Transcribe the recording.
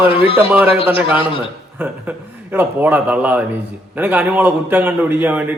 വീട്ടമ്മമാരൊക്കെ തന്നെ കാണുന്നത്. ഇവിടെ പോടാ തള്ളാതെ നീച്ച്. നിനക്ക് അനുമോളെ കുറ്റം കണ്ടുപിടിക്കാൻ വേണ്ടി.